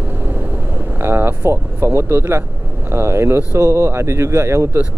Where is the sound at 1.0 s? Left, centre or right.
Right.